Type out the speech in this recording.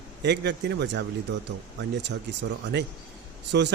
એક વ્યક્તિને બચાવી લીધો હતો. અન્ય છ કિશોરો અને સોસાયટી.